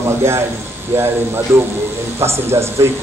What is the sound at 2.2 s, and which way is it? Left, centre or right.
Speech, right.